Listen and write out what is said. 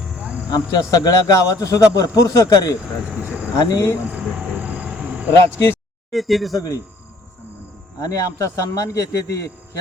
आमच्या सगळ्या गावाचं सुद्धा भरपूर सहकार्य आणि राजकीय येते ती सगळी आणि आमचा सन्मान घेते ती.